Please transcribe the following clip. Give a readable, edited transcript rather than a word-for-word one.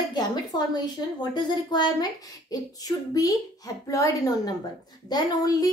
Gamete formation, what is the requirement? It should be haploid in number. Then only